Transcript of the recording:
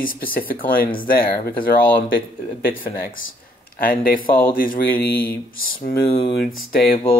Specific coins there because they're all on Bitfinex, and they follow these really smooth, stable.